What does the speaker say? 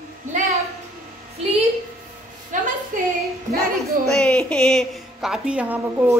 Left, sleep, नमस्ते, very good. काफी यहाँ पर को।